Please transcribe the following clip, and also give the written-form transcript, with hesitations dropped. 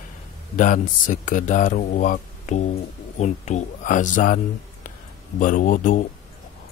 Dan sekedar waktu untuk azan, berwudu.